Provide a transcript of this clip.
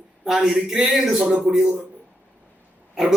நான் இருக்கிறேன் என்று சொல்லக்கூடிய ஒரு.